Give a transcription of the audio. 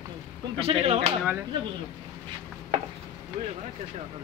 तुम पीछे निकल आओ ना, करने वाले। पीछे घुस लो। वही देखो ना कैसे आता है।